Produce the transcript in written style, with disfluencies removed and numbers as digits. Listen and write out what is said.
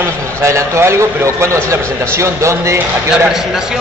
Se adelantó algo, pero ¿cuándo va a ser la presentación? ¿Dónde? ¿A qué hora? La presentación.